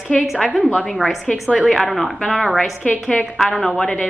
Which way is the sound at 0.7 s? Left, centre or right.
Centre.